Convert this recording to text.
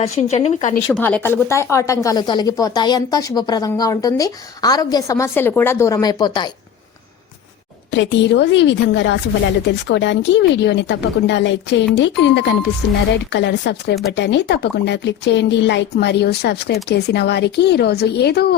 దర్శించండి. మీకు అన్ని శుభాలే కలుగుతాయి, ఆటంకాలు తొలగిపోతాయి, అంతా శుభప్రదంగా ఉంటుంది. ఆరోగ్య సమస్యలు కూడా దూరమైపోతాయి. ప్రతిరోజు ఈ విధంగా రాశి ఫలాలు తెలుసుకోవడానికి వీడియోని తప్పకుండా లైక్ చేయండి. క్రింద కనిపిస్తున్న red colour subscribe button ని తప్పకుండా క్లిక్ చేయండి. లైక్ మరియు సబ్స్క్రైబ్ చేసిన వారికి ఈ రోజు ఏదో